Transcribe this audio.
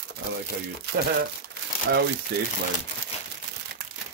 I like how you... I always stage mine.